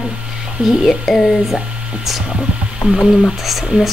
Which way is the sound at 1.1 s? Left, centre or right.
Centre.